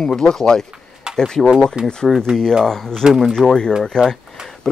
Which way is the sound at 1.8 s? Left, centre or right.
Right.